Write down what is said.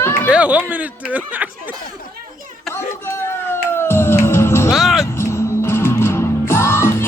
A home minister.